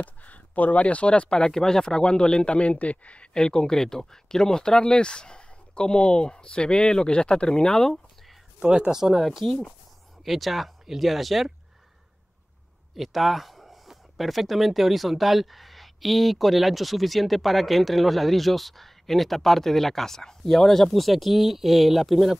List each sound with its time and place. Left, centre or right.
0.0 s speech: left
1.4 s speech: centre; by 3.3 s left
3.3 s speech: centre
8.5 s speech: centre
12.9 s speech: centre